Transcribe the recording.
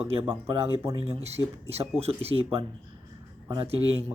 Pagyabang. Palagi po ninyong isapuso't isipan, panatilihing.